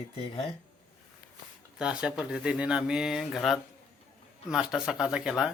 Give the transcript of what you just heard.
इथे एक आहे. तर अशा पद्धतीने आम्ही घरात नाश्ता सकाळचा केला.